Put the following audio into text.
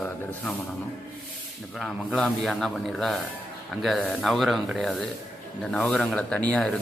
தரிசனம் பண்ணணும். இந்த மங்களாம்பிகா என்ன பண்ணிடுறா, அங்கே நவகிரகம் கிடையாது. இந்த நவகிரகங்களை தனியாக.